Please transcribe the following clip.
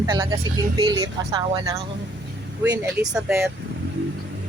Talaga si King Philip, asawa ng Queen Elizabeth.